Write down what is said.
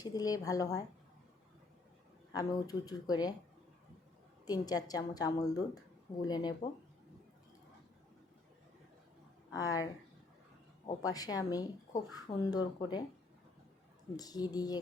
দিলেই ভালো হয়। আমি উঁচু উঁচু করে 3-4 চামচ আমুল দুধ গুলে নেব। আর ওপাশে আমি খুব সুন্দর করে ঘি দিয়ে।